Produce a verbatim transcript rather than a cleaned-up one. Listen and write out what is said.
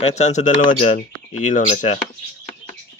Kahit saan sa dalawa dyan, iilaw na siya.